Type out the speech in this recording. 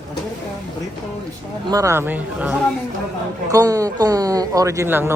American, Briton, Spanish. Marami. Maraming ano tawag. Kung origin lang, no.